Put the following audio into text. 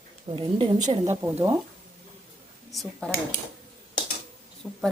ஒரு 2 நிமிஷம் இருந்தால் போதும், சூப்பராக இருக்கும். சூப்பர்.